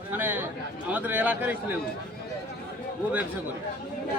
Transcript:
মানে আমাদের এলাকারই ছেলে, ও ব্যবসা করে।